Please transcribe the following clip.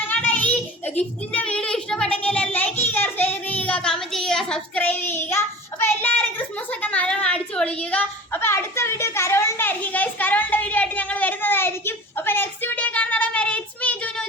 ഞങ്ങളുടെ ഈ ഗിഫ്റ്റിന്റെ വീഡിയോ ഇഷ്ടപ്പെട്ടെങ്കിൽ ലൈക്ക് ചെയ്യുക, ഷെയർ ചെയ്യുക, കമന്റ് ചെയ്യുക, സബ്സ്ക്രൈബ് ചെയ്യുക. അപ്പൊ എല്ലാവരും ക്രിസ്മസ് ഒക്കെ നല്ലോണം അടിച്ചു പൊളിക്കുക. അപ്പൊ അടുത്ത വീഡിയോ കരോളിന്റെ ആയിരിക്കും ഗൈസ്. കരോളിന്റെ വീഡിയോ ആയിട്ട് ഞങ്ങൾ വരുന്നതായിരിക്കും. അപ്പൊ നെക്സ്റ്റ് വീഡിയോ കാണുന്നിടം വരെ it's me Junu.